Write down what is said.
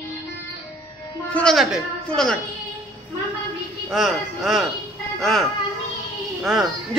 சூடங்காட்டு சூடங்காட்டு. ஆ ஆ ஆ ஆ.